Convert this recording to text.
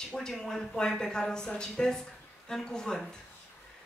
Și ultimul poem pe care o să-l citesc, În cuvânt.